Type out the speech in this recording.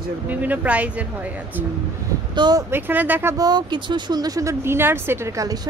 বিভিন্ন প্রাইজের হয়। আচ্ছা, তো এখানে দেখাবো কিছু সুন্দর সুন্দর ডিনার সেটের কালেকশন।